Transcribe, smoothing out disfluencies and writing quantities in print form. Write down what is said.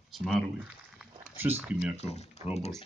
Zmarłych, wszystkim jako proboszcz.